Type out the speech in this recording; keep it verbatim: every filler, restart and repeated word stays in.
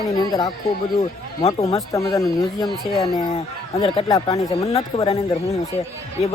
એની અંદર આખું બધું મોટું મસ્ત મજાનું મ્યુઝિયમ છે અને અંદર કેટલા પ્રાણી છે મને નથી ખબર આની અંદર શું શું છે એ.